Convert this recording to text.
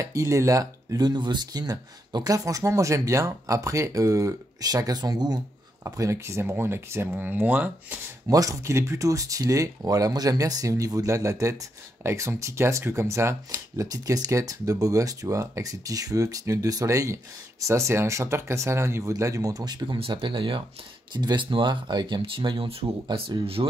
Il est là, le nouveau skin. Donc là, franchement, moi j'aime bien. Après, chacun son goût. Après, il y en a qui aimeront, il y en a qui aimeront moins. Moi, je trouve qu'il est plutôt stylé. Voilà, moi j'aime bien, c'est au niveau de là, de la tête, avec son petit casque comme ça, la petite casquette de beau gosse, tu vois, avec ses petits cheveux, petite lunettes de soleil. Ça, c'est un chanteur qui a ça là au niveau de là, du menton. Je sais plus comment ça s'appelle d'ailleurs. Petite veste noire avec un petit maillot en dessous jaune.